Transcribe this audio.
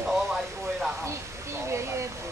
第一个月。